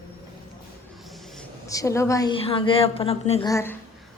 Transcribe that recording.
चलो भाई, आ गए अपन अपने घर.